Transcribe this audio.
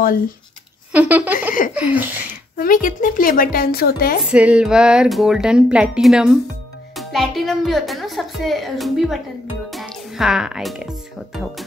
Mummy कितने play buttons होते हैं? Silver, golden, platinum. Platinum भी होता है ना, सबसे रूबी बटन भी होता है। हाँ, I guess होता होगा।